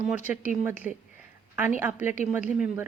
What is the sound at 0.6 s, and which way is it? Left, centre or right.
Speech, centre.